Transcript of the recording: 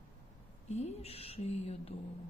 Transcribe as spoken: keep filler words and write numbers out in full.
І шию довгу.